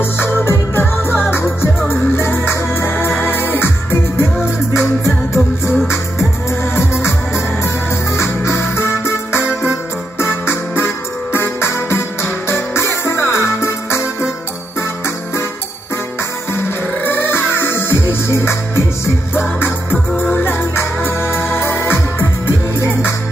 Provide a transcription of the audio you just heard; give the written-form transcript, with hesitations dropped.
想欲到我有将来，你著两早讲出来。其实我嘛有人爱，既然。